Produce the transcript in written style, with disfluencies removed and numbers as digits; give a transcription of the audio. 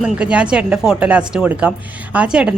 നിങ്ങൾക്ക് ഞാൻ ചേട്ടന്റെ ഫോട്ടോ ലാസ്റ്റ് കൊടുക്കാം. ആ ചേട്ടന്റെ.